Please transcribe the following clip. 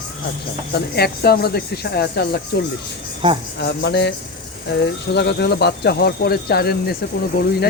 আচ্ছা, তাহলে একটা আমরা দেখছি 4,40,000। হ্যাঁ। মানে সোজা কথা হলো বাচ্চা হওয়ার পরে চারের নিচে কোনো গরুই নাই।